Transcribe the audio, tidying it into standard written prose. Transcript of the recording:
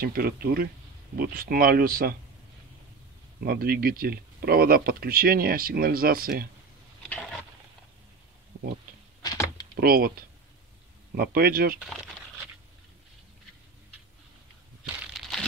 Температуры будут устанавливаться на двигатель. Провода подключения сигнализации. Вот. Провод на пейджер.